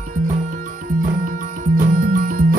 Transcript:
(no speech)